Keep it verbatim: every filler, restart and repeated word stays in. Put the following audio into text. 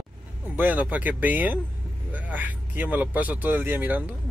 Bueno, para que vean, aquí yo me lo paso todo el día mirando.